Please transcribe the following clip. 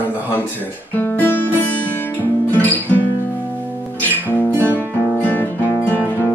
The Hunted.